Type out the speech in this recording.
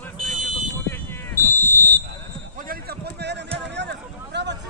Pojď, Elita, pojďme, jedem, jedem, jedem. Prava.